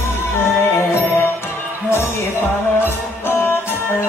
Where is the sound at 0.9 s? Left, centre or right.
Left.